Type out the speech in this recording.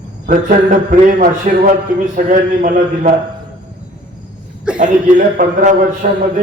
प्रचंड प्रेम, आशीर्वाद तुम्ही सगळ्यांनी मला दिला आणि गेल्या 15 वर्षामध्ये.